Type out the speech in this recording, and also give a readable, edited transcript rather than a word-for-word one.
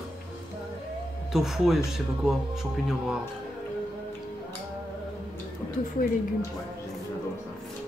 Tofu et je sais pas quoi, champignons noirs. Tofu et légumes. Ouais, j'adore ça.